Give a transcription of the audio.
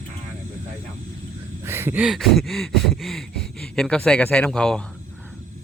เห็นเขาใส่ก็ใส่นำเขา